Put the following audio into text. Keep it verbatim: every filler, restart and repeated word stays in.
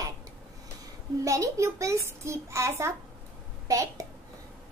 Cat. Many pupils keep as a pet.